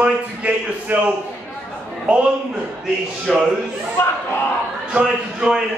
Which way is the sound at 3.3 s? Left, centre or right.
Centre.